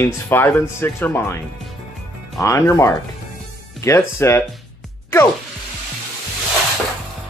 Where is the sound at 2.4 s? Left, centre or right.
Centre.